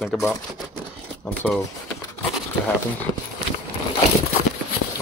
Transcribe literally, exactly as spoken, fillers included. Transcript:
Think about until it happens.